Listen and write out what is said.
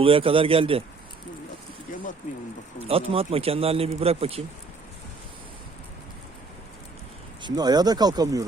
Muğla'ya kadar geldi. Yem atmayalım bakalım. Atma atma, kendi haline bir bırak bakayım. Şimdi ayağa da kalkamıyorum.